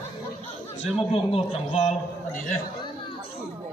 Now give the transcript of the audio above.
Zemabawk North tlangval a ni e.